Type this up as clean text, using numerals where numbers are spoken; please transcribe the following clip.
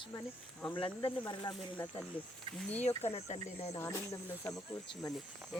మమ్మల్ని అందరినీ మరలా మీరు నా తండ్రి నీ యొక్క నా తండ్రి నేను ఆనందంలో సమకూర్చమని.